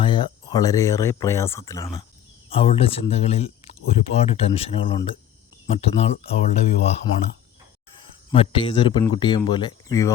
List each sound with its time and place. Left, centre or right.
0.0 s speech: centre
7.9 s speech: centre